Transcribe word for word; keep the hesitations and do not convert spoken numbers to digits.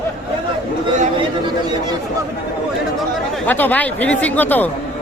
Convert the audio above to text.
কত ভাই ফিনিশিং কত?